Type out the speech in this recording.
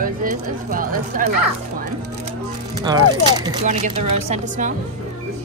Roses as well. This is our last one. All right. Do you want to give the rose scent a smell?